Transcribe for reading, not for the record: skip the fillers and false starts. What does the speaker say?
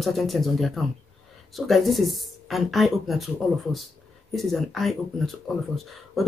Certain things on the account. So guys, this is an eye opener to all of us. This is an eye opener to all of us.